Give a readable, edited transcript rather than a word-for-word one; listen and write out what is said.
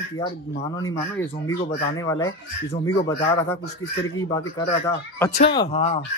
यार मानो नहीं मानो, ये ज़ॉम्बी को बताने वाला है, ये ज़ॉम्बी को बता रहा था कुछ किस तरह की बातें कर रहा था। अच्छा। हाँ।